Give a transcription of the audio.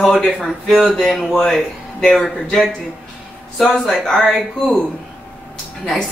Whole different feel than what they were projecting. So I was like, all right, cool. Next